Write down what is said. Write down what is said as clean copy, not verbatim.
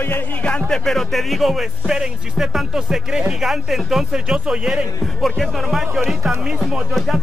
El gigante, pero te digo, esperen, si usted tanto se cree gigante, entonces yo soy Eren, porque es normal que ahorita mismo yo ya